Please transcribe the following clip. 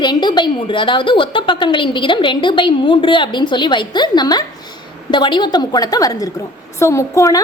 2/3, அதாவது ஒத்த பக்கங்களின் விகிதம் 2/3 அப்படின்னு சொல்லி வைத்து நம்ம இந்த வடிவொத்த முக்கோணத்தை வரைஞ்சிருக்கிறோம். ஸோ முக்கோணம்.